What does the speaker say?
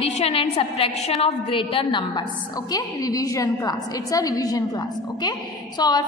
Addition and subtraction of greater numbers. Okay, revision class. It's a revision class. Okay, so our